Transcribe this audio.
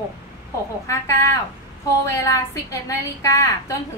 6659 โทรเวลา 11 นาฬิกาจนถึง